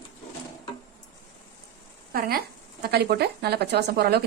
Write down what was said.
பாருங்க, தக்காளி போட்டு நல்லா பச்சை வாசம் போற அளவுக்கு.